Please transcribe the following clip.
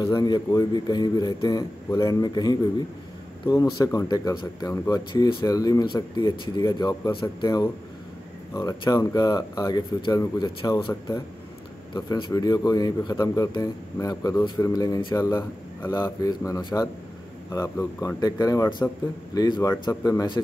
Cousin या कोई भी कहीं भी रहते हैं पोलैंड में कहीं पे भी, तो वो मुझसे कांटेक्ट कर सकते हैं। उनको अच्छी सैलरी मिल सकती है, अच्छी जगह जॉब कर सकते हैं वो, और अच्छा उनका आगे फ्यूचर में कुछ अच्छा हो सकता है। तो फ्रेंड्स वीडियो को यहीं पे ख़त्म करते हैं। मैं आपका दोस्त, फिर मिलेंगे इंशाअल्लाह। अल्लाह हाफिज़। मैं नौशाद, और आप लोग कांटेक्ट करें व्हाट्सएप पे, प्लीज़ व्हाट्सएप पे मैसेज।